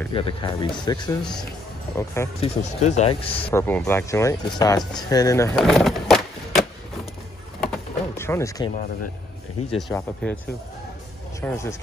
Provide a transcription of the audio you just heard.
You got the Kyrie 6s. Okay. See some Spizikes. Purple and black joint. The size 10 and a half. Oh, Chunnis came out of it. And he just dropped a pair too. Chunnis just